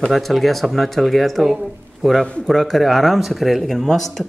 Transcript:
पता चल गया, सपना चल गया तो पूरा पूरा करे, आराम से करे, लेकिन मस्त।